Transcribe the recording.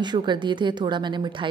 शुरू कर दिए थे। थोड़ा मैंने मिठाई।